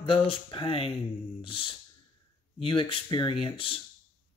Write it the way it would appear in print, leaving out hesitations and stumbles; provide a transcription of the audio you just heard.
Those pains you experience.